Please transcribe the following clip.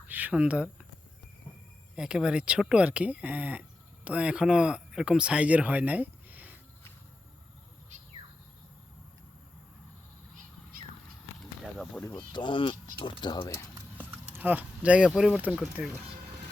সুন্দর, একেবারে ছোট আর কি। তো এখনও এরকম সাইজের হয় নাই। জায়গা পরিবর্তন করতে হবে। হ্যাঁ, জায়গা পরিবর্তন করতে হবে।